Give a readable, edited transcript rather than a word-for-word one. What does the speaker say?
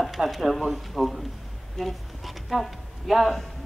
Attaché wojskowym. Więc tak, ja